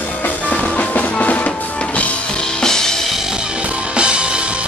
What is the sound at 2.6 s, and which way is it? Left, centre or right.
Music, centre.